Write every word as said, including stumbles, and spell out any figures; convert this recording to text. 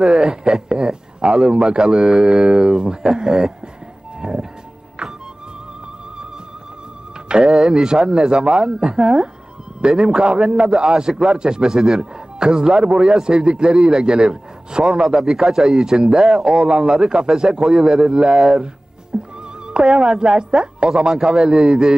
Alın bakalım. Ee, nişan ne zaman? Ha? Benim kahvenin adı Aşıklar Çeşmesi'dir. Kızlar buraya sevdikleriyle gelir. Sonra da birkaç ay içinde oğlanları kafese koyuverirler. Koyamazlarsa? O zaman kavelyeyi.